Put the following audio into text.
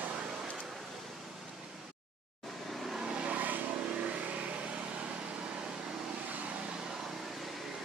(no speech)